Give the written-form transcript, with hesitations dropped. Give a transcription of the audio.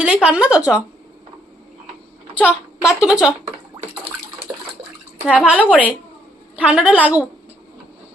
দিলেই কান্না তো। চ চ বাথরুমে চ। হ্যাঁ, ভালো করে ঠান্ডাটা লাগুক।